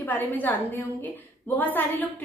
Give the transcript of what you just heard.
बारे में जानते होंगे। बहुत सारे लोग।